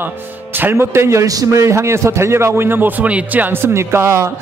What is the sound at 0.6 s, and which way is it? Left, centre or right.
Speech, right.